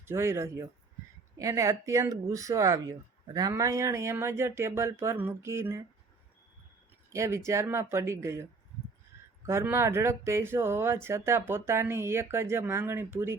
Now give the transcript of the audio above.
જોઈ રહ્યો. એને અત્યંત ગુસ્સો આવ્યો. રામાયણ એમ જ ટેબલ પર મૂકીને એ વિચારમાં પડી ગયો. ઘરમાં અઢળક પૈસો હોવા છતાં પોતાની એક જ માંગણી પૂરી.